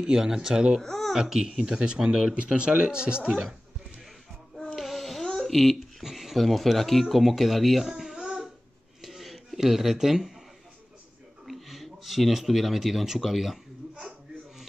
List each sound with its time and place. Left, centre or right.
0.0 s speech: centre
0.7 s speech: centre
1.1 s speech: centre
2.3 s speech: right
4.7 s a sound: centre
6.0 s a sound: centre
6.3 s speech: centre
9.0 s a sound: centre
11.4 s speech: centre